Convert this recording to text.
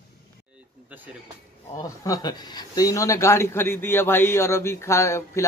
दशहरे को। तो इन्होंने गाड़ी खरीदी है भाई, और अभी फिलहाल।